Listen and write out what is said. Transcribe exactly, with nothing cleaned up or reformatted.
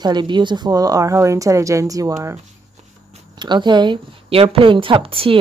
Beautiful or how intelligent you are. Okay? You're playing top tier.